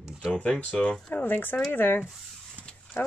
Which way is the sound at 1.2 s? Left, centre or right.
Left.